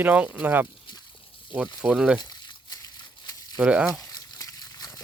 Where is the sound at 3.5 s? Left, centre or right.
Centre.